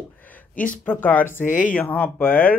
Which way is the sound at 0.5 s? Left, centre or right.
Left.